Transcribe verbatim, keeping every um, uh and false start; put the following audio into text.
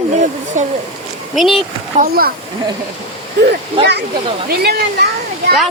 Minik. Allah. Bak şurada da var. Bilemem lan. Ben.